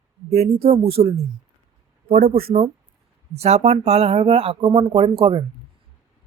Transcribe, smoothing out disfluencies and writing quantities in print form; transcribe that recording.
Benito Mussolini. পরের প্রশ্ন, Japan Pearl Harbor আক্রমণ করেন কবে?